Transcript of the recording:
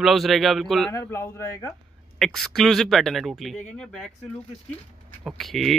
Blouse रहेगा, बिल्कुल designer blouse रहेगा, एक्सक्लूसिव पैटर्न है टोटली। देखेंगे बैक से लुक इसकी। ओके।